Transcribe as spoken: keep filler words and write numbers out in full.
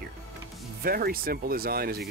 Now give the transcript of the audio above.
Very simple design, as you can